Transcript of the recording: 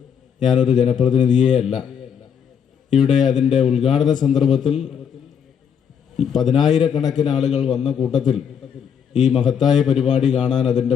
ഞാനൊരു ജനപ്രതിനിധിയേ അല്ല. ഇവിടെ അതിന്റെ ഉദ്ഘാടന സന്ദർഭത്തിൽ പതിനായിരക്കണക്കിന് ആളുകൾ വന്ന കൂട്ടത്തിൽ ഈ മഹത്തായ പരിപാടി കാണാൻ അതിന്റെ